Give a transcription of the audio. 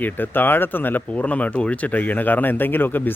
താഴത്തെ നില പൂർണ്ണമായിട്ട് ഒഴിച്ചിട്ടേക്കുകയാണ്. കാരണം എന്തെങ്കിലുമൊക്കെ.